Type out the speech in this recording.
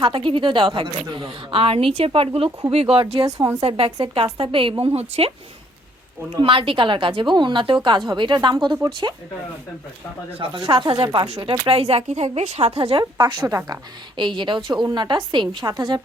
হাতা কি ভিতরে দেওয়া থাকবে। আর নিচের পার্টগুলো খুবই gorgeous, front side back side কাজ থাকবে এবং হচ্ছে মাল্টি কালার কাজ এবং ওড়নাতেও কাজ হবে। এটার দাম কত পড়ছে? 7500। এটার প্রাইস একই থাকবে 7500 টাকা। এই যেটা হচ্ছে ওড়নাটা সেম 7500।